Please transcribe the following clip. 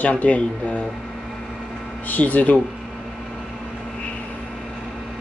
像电影的细致度。